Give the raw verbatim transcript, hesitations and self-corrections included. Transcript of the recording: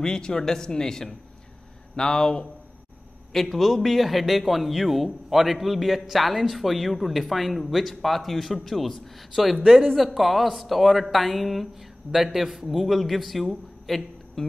Reach your destination. Now, it will be a headache on you, or it will be a challenge for you to define which path you should choose. So if there is a cost or a time that if Google gives you, it